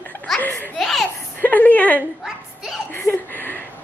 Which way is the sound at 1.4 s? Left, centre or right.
Left.